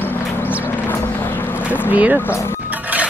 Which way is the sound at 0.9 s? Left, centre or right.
Left.